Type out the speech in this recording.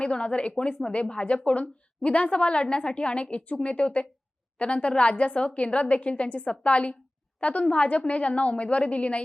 2019 मध्ये भाजपकडून विधानसभा लढण्यासाठी अनेक इच्छुक नेते होते. त्यानंतर राज्यासह केंद्रात देखील त्यांची सत्ता आली. त्यातून भाजपने ज्यांना उमेदवारी दिली नाही.